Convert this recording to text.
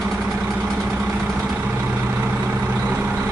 (no speech)